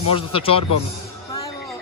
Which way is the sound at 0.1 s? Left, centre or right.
Centre.